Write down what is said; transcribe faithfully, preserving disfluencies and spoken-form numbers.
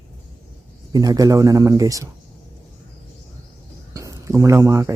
Pinagalaw na naman guys. Oh. Gumalaw mga ka.